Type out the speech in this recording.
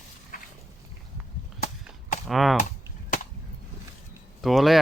อ้าว ตัวแรก